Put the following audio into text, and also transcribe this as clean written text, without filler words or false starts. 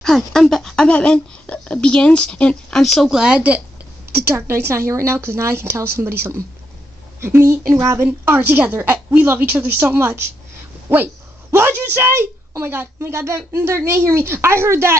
Hi, I'm Batman Begins, and I'm so glad that the Dark Knight's not here right now, because now I can tell somebody something. Me and Robin are together. We love each other so much. Wait, what'd you say? Oh my god, Batman and Dark Knight hear me. I heard that.